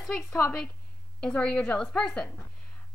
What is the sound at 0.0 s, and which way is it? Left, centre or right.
Speech, centre.